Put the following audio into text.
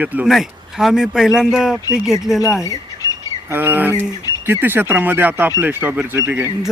घेतलं होतं? नाही, हा मी पहिल्यांदा पीक घेतलेला आहे. आणि किती क्षेत्रामध्ये आता आपलं स्ट्रॉबेरीचं पीक आहे?